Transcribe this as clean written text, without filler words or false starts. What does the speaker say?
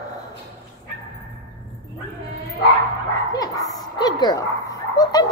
Yes, good girl. Well,